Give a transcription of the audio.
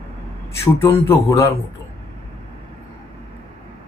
ছুটন্ত ঘোড়ার মতো।